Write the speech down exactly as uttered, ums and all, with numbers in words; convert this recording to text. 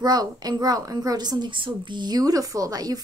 Grow and grow and grow to something so beautiful that you've